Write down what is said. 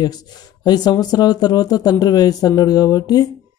X. 5 సంవత్సరాల తర్వాత తండ్రి వయస్సు అన్నాడు కాబట్టి.